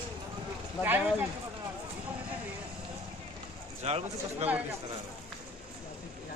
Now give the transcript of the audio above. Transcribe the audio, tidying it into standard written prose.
जाळ कसला वर दिसणार.